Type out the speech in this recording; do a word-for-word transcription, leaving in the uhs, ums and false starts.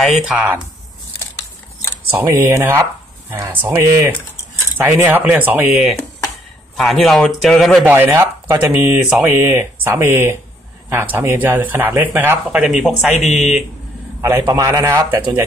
ถ่าน สอง เอ นะครับอ่า สอง เอ ไซส์เนี่ยครับเรียก สอง เอ ถ่านที่เราเจอกันบ่อยๆนะครับ ก็จะมี สอง เอ สาม เอ อ่า สาม เอ จะขนาดเล็กนะครับ ก็จะมีพวกไซส์ D อะไรประมาณนั้นนะครับ แต่ส่วนใหญ่